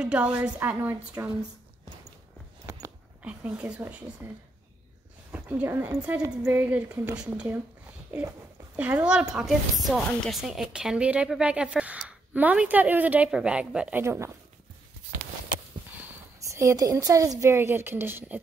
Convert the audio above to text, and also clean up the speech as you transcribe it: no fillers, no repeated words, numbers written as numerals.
Dollars at Nordstrom's, I think is what she said. And yeah, on the inside, it's very good condition too. It has a lot of pockets, so I'm guessing it can be a diaper bag at first. Mommy thought it was a diaper bag, but I don't know. So yeah, the inside is very good condition.